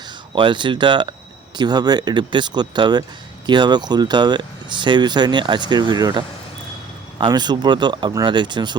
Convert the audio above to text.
Oil সিলটা কীভাবে replace করতে হবে, কীভাবে খুলতে হবে, সেই বিষয় নিয়ে আজকের ভিডিওটা। আমি সুব্রত, আপনারা দেখছেন।